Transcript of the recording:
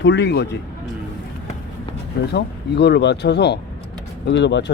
돌린 거지. 그래서 이거를 맞춰서 여기서 맞춰.